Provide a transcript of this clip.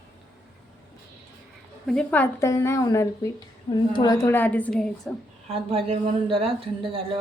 म्हणजे पातळ नाही होणार पीठ, म्हणून थोडं थोडं आधीच घ्यायचं. हात भाजेल म्हणून जरा थंड झाल्यावर.